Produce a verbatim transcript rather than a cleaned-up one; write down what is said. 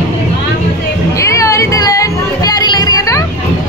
ये हमारी दुल्हन प्यारी लग रही है ना।